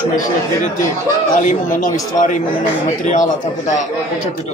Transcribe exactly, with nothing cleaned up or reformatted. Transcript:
Ćemo još uvijek vidjeti, ali imamo novih stvari, imamo novih materijala, tako da očekujte.